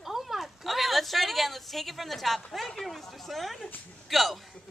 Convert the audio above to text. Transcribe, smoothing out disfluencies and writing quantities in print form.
Oh my God. Okay, let's try it again. Let's take it from the top. Thank you, Mr. Sun. Go.